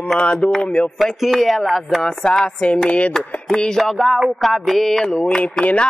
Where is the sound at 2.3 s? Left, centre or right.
Centre.